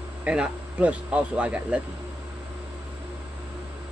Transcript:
And plus also I got lucky.